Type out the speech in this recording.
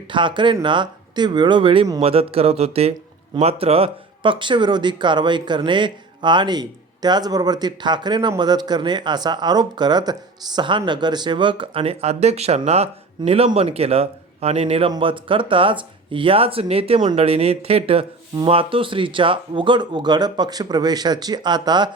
ठाकरेंना ते वेळोवेळी मदत करत होते. मात्र पक्षविरोधी कारवाई करणे आणि त्याचबरोबर ती ठाकरेंना मदत करणे असा आरोप करत 6 नगरसेवक आणि अध्यक्षांना निलंबन केलं आणि निलंबन करताच याच नेते मंडळींनी थेट मातोश्रीच्या उघड उघड पक्षप्रवेशाची आता.